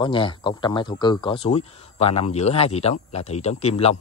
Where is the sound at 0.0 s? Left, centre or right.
Centre.